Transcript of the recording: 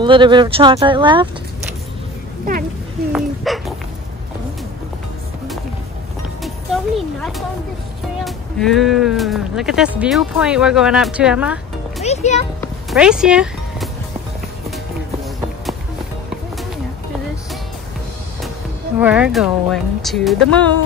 A little bit of chocolate left. There's so many nuts on this trail. Ooh, look at this viewpoint we're going up to, Emma. Race you. Race you. After this, we're going to the moon.